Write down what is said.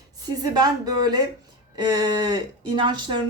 Sizi ben böyle inançlarınız